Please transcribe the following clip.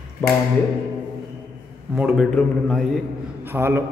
బాగుంది. 3 బెడ్రూమ్లు ఉన్నాయి. హాల్.